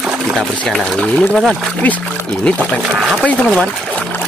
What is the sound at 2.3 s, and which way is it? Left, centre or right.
Speech, centre.